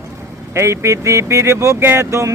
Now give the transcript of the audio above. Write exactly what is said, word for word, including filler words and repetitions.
এই পৃথিবীর বুকে তুমি।